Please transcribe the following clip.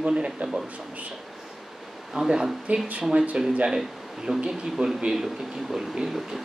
জীবনের একটা বড় সমস্যা। আমাদের অর্ধেক সময় চলে যায় লোকে কি বলবে, লোকে কি বলবে, লোকে।